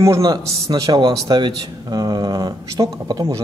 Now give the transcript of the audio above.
Можно сначала ставить шток, а потом уже